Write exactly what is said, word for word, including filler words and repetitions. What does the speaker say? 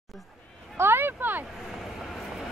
Aí, pai.